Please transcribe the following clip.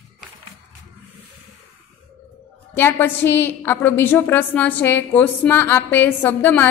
ત્યાર પછી આપણો બીજો પ્રશ્ન છે, કોષમાં આપેલ શબ્દમાં.